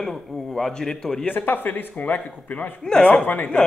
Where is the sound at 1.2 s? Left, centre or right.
Left.